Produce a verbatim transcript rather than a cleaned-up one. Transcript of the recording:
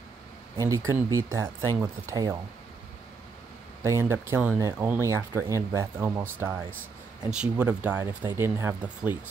And he couldn't beat that thing with the tail. They end up killing it only after Annabeth almost dies, and she would have died if they didn't have the fleet.